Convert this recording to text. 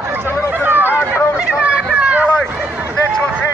It's a little bit of a hard pill to swallow, but that's what's happening.